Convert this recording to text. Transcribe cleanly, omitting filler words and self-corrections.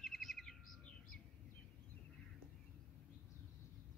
(no speech)